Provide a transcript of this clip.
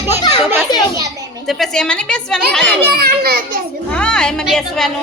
તો પછી એમાં નહીં બેસવાનું ખાલી? હા, એમાં બેસવાનું.